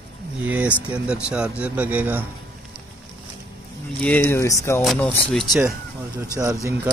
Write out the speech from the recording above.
ये इसके अंदर चार्जर लगेगा। ये जो इसका on off switch है और जो चार्जिंग का।